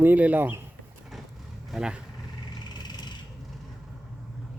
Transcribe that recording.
นี้เลยเรา ไปนะ